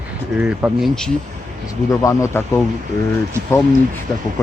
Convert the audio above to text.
Pamięci zbudowano taki pomnik, taką.